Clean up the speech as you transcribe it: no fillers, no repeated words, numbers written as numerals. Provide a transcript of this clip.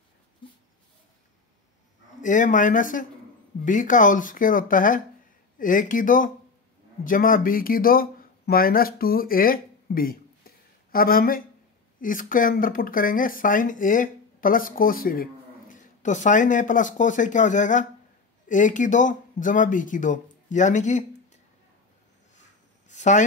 ए minus B का whole square होता है ए की 2 जमा बी की 2 माइनस 2ab। अब हमें इसके अंदर पुट करेंगे sine A plus cos A, तो sine A plus cos A क्या हो जाएगा, ए की 2 जमा बी की 2, यानी कि साइन।